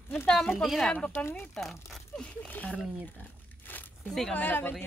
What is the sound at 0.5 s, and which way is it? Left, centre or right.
Speech, centre.